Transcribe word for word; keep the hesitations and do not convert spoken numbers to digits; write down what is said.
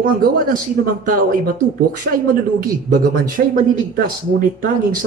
Kung ang gawa ng sinumang tao ay matupok, siya ay malulugi, bagaman siya ay maliligtas, ngunit tanging sa